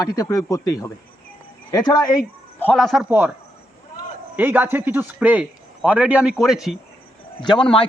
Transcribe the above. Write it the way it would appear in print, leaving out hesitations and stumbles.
মাটিতে প্রয়োগ করতেই হবে। এছাড়া এই ফল আসার পর এই গাছে কিছু স্প্রে অলরেডি আমি করেছি, যেমন।